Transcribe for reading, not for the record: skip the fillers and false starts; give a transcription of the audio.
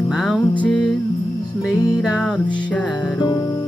Mountains made out of shadow.